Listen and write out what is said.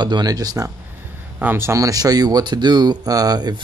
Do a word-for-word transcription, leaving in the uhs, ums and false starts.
Doing it just now. Um, so I'm gonna show you what to do uh, if.